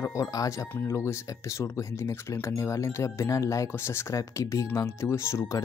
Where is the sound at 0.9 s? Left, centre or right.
Left.